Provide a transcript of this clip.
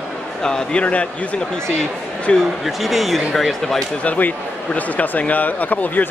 The internet using a PC to your TV using various devices. As we were just discussing, a couple of years